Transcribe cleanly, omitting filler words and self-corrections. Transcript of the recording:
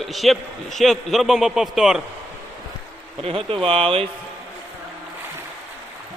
Ще зробимо повтор. Приготувались.